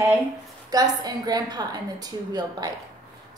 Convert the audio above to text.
Gus and Grandpa and the Two-Wheeled Bike.